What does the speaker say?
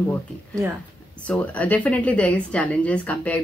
Working. Yeah. So definitely there is challenges compared.